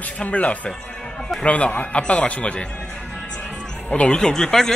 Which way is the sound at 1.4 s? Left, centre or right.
Left.